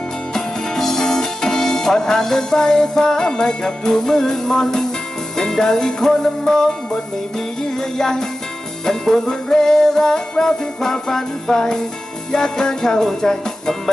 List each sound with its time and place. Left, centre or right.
0.3 s music: centre